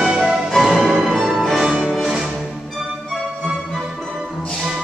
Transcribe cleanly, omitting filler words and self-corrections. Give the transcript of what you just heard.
(no speech)